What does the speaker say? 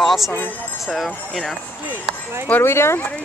Awesome. So, you know. What are we doing?